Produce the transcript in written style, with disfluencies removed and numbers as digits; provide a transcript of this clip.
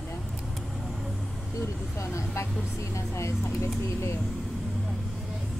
Suru tu sona, baen kursina sai iba sile.